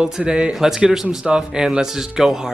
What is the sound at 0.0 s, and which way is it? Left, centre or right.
A man's voice, centre.